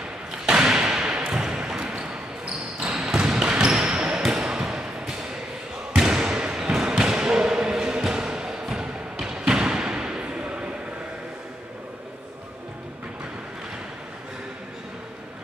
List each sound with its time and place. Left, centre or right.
0.3 s a sound: centre
4.2 s basketball bounce: centre
9.5 s thump: centre